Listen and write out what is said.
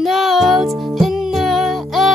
Notes.